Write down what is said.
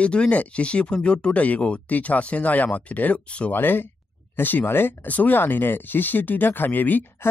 အသွေးနဲ့ရေရှည်ဖွံ့ဖြိုးတိုးတက်ရေးကိုသေချာစဉ်းစားရမှာဖြစ်တယ်လို့ဆိုပါတယ်။လက်ရှိမှာလည်းအစိုးရအနေနဲ့ရေရှည်တည်တံ့ခိုင်မြဲပြီးဟ